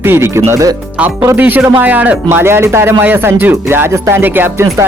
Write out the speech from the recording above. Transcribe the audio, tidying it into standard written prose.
എത്തിയിരിക്കുന്നത്. അപ്രതീക്ഷിതമായാണ് മലയാളി താരമായ സഞ്ജു രാജസ്ഥാന്റെ ക്യാപ്റ്റൻ സ്ഥാനം.